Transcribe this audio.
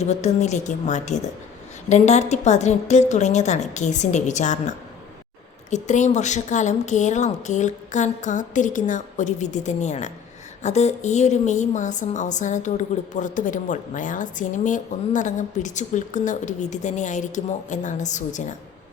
21-ലേക്ക് മാറ്റിയത്. 2018-ൽ തുടങ്ങിയതാണ് കേസിന്റെ വിചാരണ. ഇത്രയും വർഷക്കാലം കേരളം കേൾക്കാൻ കാത്തിരിക്കുന്ന ഒരു വിധി തന്നെയാണ് അത്. ഈ ഒരു മെയ് മാസം അവസാനത്തോടു കൂടി പുറത്തു വരുമ്പോൾ മലയാള സിനിമയെ ഒന്നടങ്കം പിടിച്ചു കുലുക്കുന്ന ഒരു വിധി തന്നെയായിരിക്കുമോ എന്നാണ് സൂചന.